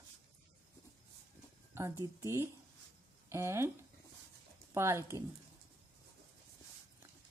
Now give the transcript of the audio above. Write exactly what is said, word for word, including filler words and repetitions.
Aditi and Palkin.